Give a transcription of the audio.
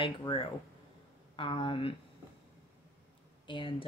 I grew. And